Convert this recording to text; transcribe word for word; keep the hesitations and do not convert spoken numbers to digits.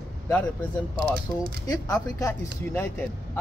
That represents power. So if Africa is united,